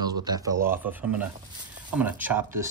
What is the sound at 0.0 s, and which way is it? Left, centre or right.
Speech, centre.